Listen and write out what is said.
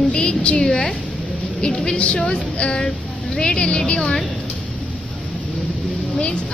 MDGUI. It will show red LED on, means.